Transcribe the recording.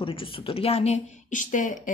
Kurucusudur. Yani işte.